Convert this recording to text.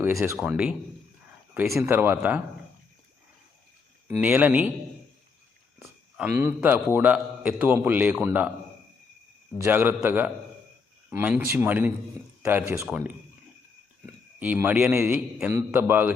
వేసేసుకోండి. వేసిన తర్వాత నేలని అంతా కూడా ఎత్తువంపులు లేకుండా జాగ్రత్తగా మంచి మడిని తయారు చేసుకోండి. ఈ మడి అనేది ఎంత బాగా.